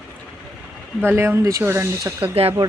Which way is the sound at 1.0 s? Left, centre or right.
Right.